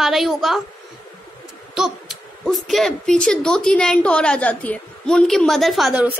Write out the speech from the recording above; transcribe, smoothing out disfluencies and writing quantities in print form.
आ रहा ही होगा। तो उसके पीछे 2-3 एंट और आ जाती है, वो उनके मदर फादर हो सकते।